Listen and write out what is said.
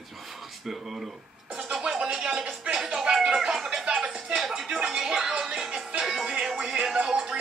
Still, hold on. Just the wind when the young nigga spin. Don't ride through the park with that 5 and 6 10. If you do, then you hit, little nigga get sick. You hitting, we hitting the whole 3.